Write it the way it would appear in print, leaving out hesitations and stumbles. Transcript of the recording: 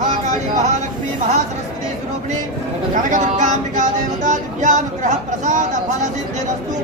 మహాకాళి మహాలక్ష్మి మహాసరస్వతి స్వరూపిణి కనకదుర్గాంబికా దేవత దివ్యానుగ్రహ ప్రసాద ఫల సిద్ధిరస్తు.